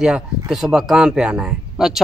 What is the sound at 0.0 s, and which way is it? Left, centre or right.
Speech, centre.